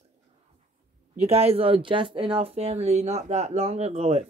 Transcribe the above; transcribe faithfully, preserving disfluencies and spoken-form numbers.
You guys are just in our family not that long ago, it